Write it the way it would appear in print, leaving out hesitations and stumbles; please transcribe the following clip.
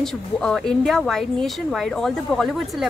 India-wide, nationwide, all the Bollywood celebrities.